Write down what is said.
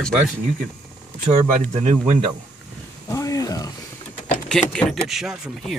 Butch, and you can show everybody the new window. Oh, yeah. Can't get a good shot from here.